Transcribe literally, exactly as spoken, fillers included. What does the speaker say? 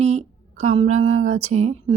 কামরাঙা গাছে।